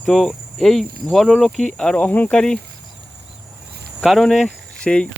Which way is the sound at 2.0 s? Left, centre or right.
Left.